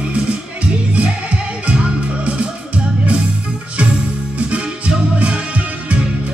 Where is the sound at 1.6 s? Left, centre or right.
Right.